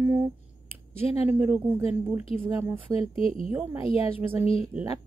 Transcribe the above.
Jena Numero gon grenn boul ki vrèman fre, l te yon maryaj, mezanmi, l ap.